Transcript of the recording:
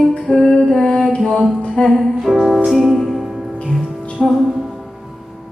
그대 곁에 있겠죠.